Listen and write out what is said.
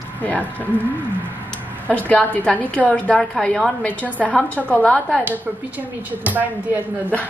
Ja, këtë. Është gati, tani kjo është darka jonë, meqenëse hamë çokollata edhe përpiqemi që të mbajmë dietë në darkë.